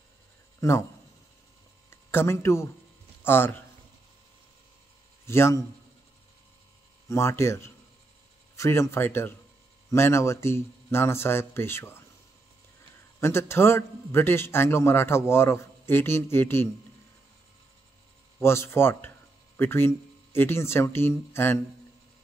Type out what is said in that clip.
Now, coming to our young martyr, freedom fighter, Mainavati Nana Sahib Peshwa. When the third British Anglo-Maratha War of 1818 was fought between 1817 and